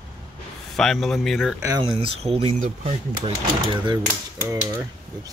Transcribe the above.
5mm Allens holding the parking brake together, which are, whoops.